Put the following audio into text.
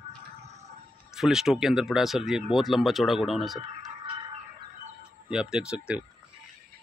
Full stock के अंदर पड़ा है सर। ये बहुत लंबा चौड़ा गोडाउन है सर, ये आप देख सकते हो।